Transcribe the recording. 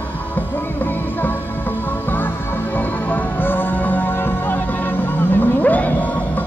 Any reason.